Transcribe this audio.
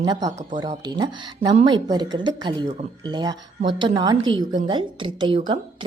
என்ன பார்க்க போகிறோம் அப்படின்னா, நம்ம இப்போ இருக்கிறது கலியுகம் இல்லையா? மொத்தம் 4 யுகங்கள்: கிருத்தயுகம்,